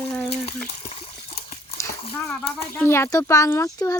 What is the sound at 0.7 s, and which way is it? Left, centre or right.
Speech, centre.